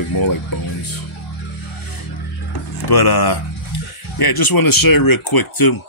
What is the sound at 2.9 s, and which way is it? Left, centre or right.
A man's voice, left.